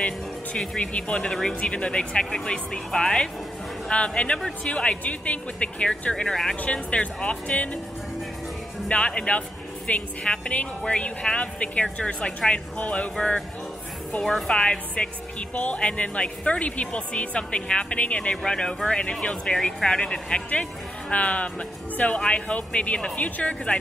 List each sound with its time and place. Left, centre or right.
0.7 s speech: centre
1.5 s speech: centre
6.5 s speech: left
8.8 s speech: centre
14.1 s speech: left